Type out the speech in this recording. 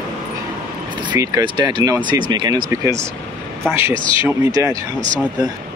If the feed goes dead and no one sees me again, it's because fascists shot me dead outside the